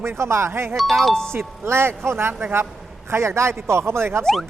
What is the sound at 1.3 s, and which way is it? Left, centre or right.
Speech, right.